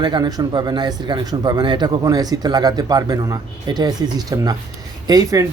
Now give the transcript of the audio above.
Connection পাবে না, এসির কানেকশন পাবে না। এটা কখনো এসিতে লাগাতে পারবেনও না, এটা এসি সিস্টেম না। এই ফ্যানটা।